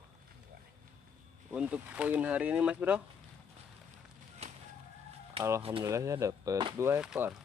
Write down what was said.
Untuk poin hari ini Mas Bro, alhamdulillah ya dapat 2 ekor.